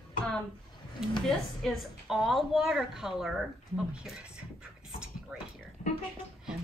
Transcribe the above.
This is all watercolor. Oh, here's a price tag right here.